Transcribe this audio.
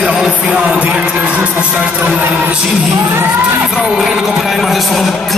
De halve finale direct goed van start. En we zien hier nog drie vrouwen redelijk op rij, maar het is nog een